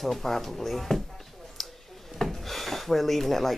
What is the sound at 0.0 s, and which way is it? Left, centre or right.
Speech, centre.